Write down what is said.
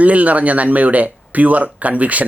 ഉള്ളിൽ നിറഞ്ഞ നന്മയുടെ പ്യുവർ കൺവിക്ഷൻ.